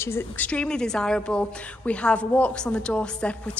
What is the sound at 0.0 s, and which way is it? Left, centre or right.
Speech, centre.